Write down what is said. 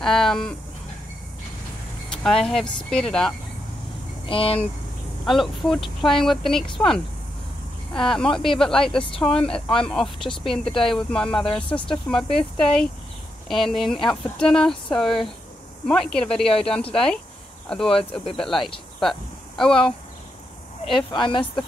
I have sped it up and I look forward to playing with the next one. It might be a bit late this time. I'm off to spend the day with my mother and sister for my birthday and then out for dinner, so might get a video done today. Otherwise it'll be a bit late, but oh well. If I miss the